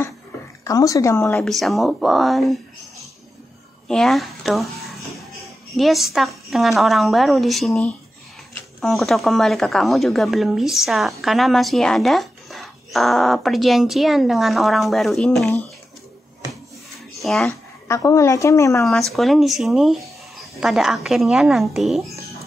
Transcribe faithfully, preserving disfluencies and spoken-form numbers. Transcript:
Kamu sudah mulai bisa move on. Ya, tuh. Dia stuck dengan orang baru di sini. Untuk kembali ke kamu juga belum bisa karena masih ada uh, perjanjian dengan orang baru ini. Ya, aku ngelihatnya memang maskulin di sini pada akhirnya nanti.